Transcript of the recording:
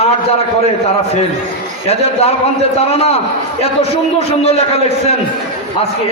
Art যারা করে তারা ফেল। এদের দ্বার প্রান্তে তারা না এত সুন্দর সুন্দর লেখা লিখছেন। আজকে।